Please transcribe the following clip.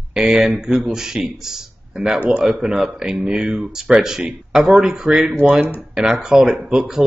and Google Sheets, and that will open up a new spreadsheet. I've already created one and I called it Book